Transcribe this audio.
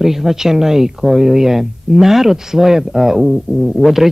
Prihvaćena i koju je narod svoje u određenom